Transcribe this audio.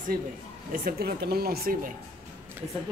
مصيبة، لسه بتفلت تعمل لنا مصيبة. لسه.